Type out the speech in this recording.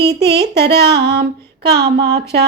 తరాం Kamaksha.